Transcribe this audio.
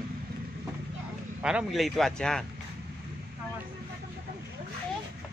Mana milih itu aja.